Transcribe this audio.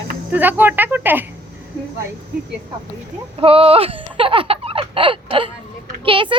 तुझा गोटा कुठे आहे? हो, केस.